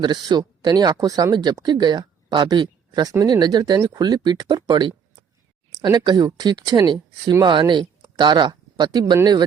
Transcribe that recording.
દ્રશ્યો તેની આંખો સામે ઝબકી ગયા. ભાભી, રશ્મિની નજર તેની ખુલ્લી પીઠ પર પડી અને કહ્યું, ઠીક છે ને? સીમા અને તારા પતિ બંને.